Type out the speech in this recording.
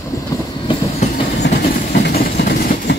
(no speech)